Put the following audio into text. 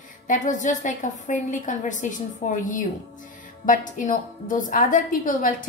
That was just like a friendly conversation for you. But you know, those other people, while